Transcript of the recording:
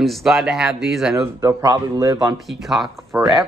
I'm just glad to have these. I know that they'll probably live on Peacock forever.